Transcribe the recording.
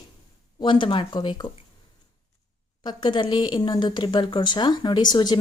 ಒಂದು ಮಾಡ್ಕೋಬೇಕು. ಪಕ್ಕದಲ್ಲಿ ಇನ್ನೊಂದು ತ್ರಿಬಲ್ ಕ್ರೋಶ. ನೋಡಿ, ಸೂಜಿ.